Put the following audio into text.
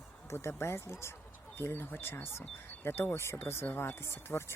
Буде безліч вільного часу для того, щоб розвиватися творчо.